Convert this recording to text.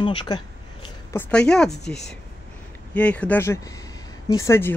Немножко постоят здесь. Я их даже не садила.